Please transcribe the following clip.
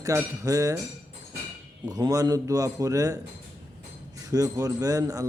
কাত হয়ে ঘুমানোর দোয়া পরে শুয়ে পড়বেন।